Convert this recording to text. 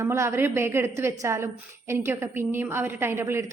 നമ്മൾ അവർ ബാഗ് എടുത്ത് വെച്ചാലും എനിക്കൊക്കെ പിന്നെയും അവർ ടൈം ടേബിൾ എടുത്ത്.